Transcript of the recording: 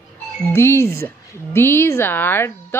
These are